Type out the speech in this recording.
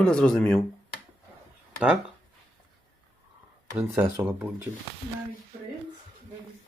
Зрозумів? Так? Принцесу Лапунтіль. Навіть принц.